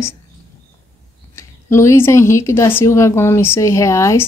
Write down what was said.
Luiz Henrique da Silva Gomes, R$ 6.